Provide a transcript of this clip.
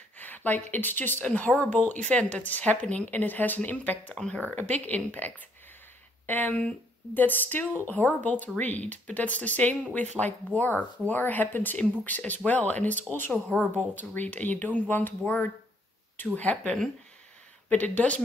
Like, it's just a horrible event that's happening and it has an impact on her, a big impact. That's still horrible to read, but that's the same with like war. War happens in books as well, and it's also horrible to read, and you don't want war to happen, but it does.